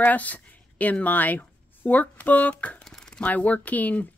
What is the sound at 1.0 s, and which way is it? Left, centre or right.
Speech, left.